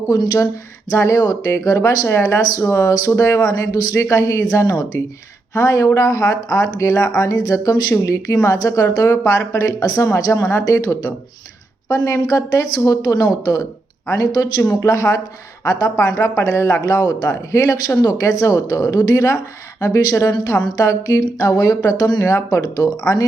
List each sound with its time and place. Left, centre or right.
0.1 s speech: left
2.0 s speech: left
7.2 s speech: left
20.7 s speech: left
22.2 s speech: left
22.6 s speech: left